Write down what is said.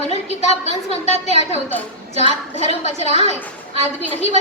म्हणून किताबगंज म्हणतात ते आठवतं. जात धर्म बच रहा है, आदमी नहीं.